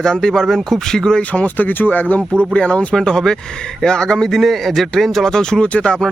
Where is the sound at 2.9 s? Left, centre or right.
Centre.